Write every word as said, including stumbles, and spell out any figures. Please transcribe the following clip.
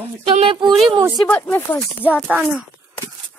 तो मैं पूरी मुसीबत में फंस जाता ना।